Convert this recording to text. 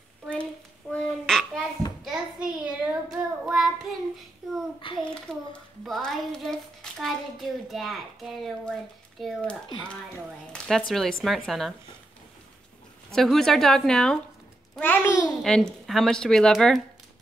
When there's just a little bit weapon, you people buy, you just gotta do that. Then it would do it all the way. That's really smart, Senna. So who's our dog now? Remy. And how much do we love her?